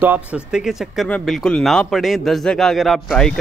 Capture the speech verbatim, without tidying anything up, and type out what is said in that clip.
तो आप सस्ते के चक्कर में बिल्कुल ना पड़ें। दस जगह अगर आप ट्राई।